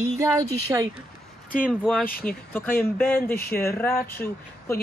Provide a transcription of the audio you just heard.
I ja dzisiaj tym właśnie tokajem będę się raczył,